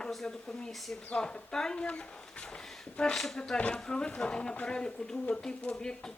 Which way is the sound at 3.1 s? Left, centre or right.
Centre.